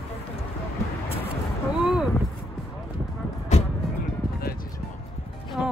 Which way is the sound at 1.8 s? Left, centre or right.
Centre.